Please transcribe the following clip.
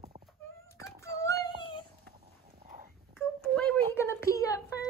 Good boy. Good boy, were you gonna pee at first?